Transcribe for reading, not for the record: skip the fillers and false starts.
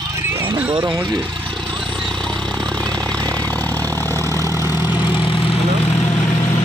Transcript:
କ'ଣ ଗରମ ହେଉଛି।